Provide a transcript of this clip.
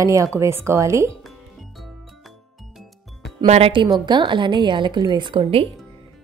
ఆకు వేసుకోవాలి. మరాఠీ మొగ్గ అలానే యాలకులు వేసుకోండి.